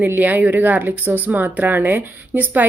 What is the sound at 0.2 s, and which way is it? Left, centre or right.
A woman's voice, right.